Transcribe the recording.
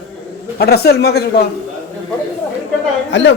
ആ ഡ്രസ്സ് ഹെൽമാക്കി അല്ല.